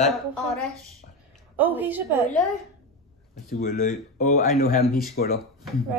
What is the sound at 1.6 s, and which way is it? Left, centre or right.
Child singing, centre.